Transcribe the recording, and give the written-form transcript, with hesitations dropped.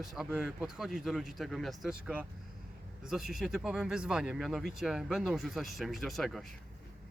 Aby podchodzić do ludzi tego miasteczka z dosyć nietypowym wyzwaniem, mianowicie będą rzucać czymś do czegoś.